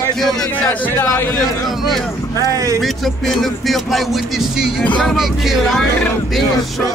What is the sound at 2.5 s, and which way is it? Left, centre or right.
Speech, right.